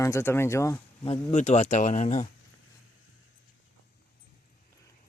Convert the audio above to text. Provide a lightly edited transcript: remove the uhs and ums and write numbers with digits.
તો તમે જો, મજબૂત વાતાવરણ.